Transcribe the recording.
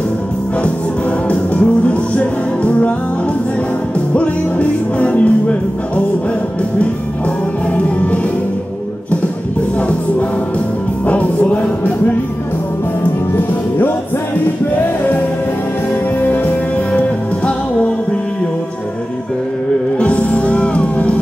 Put a chain around my neck, lead me anywhere. Oh, let me be your teddy bear. Oh, let me be your teddy bear. I wanna be your teddy bear.